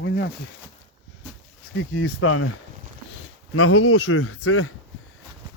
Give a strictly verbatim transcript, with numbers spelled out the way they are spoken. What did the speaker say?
Виняки, скільки її стане. Наголошую, це.